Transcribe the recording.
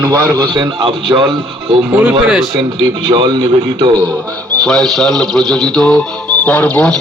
আনোয়ার হোসেন আফজল ও মনোয়ার হোসেন ডিপজল নিবেদিত ফয়সাল প্রযোজিত পর্বত।